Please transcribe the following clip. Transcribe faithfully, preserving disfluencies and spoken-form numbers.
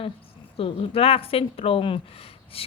ลากเส้นตรง